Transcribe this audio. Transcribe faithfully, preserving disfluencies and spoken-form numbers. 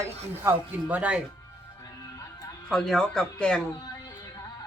อีกินข้าวกินบ่ได้ ข้าวเหนียวกับแกง